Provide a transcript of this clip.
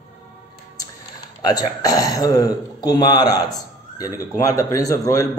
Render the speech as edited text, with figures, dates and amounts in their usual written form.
अच्छा, कुमाराज यानी कि Kumar the prince of royal।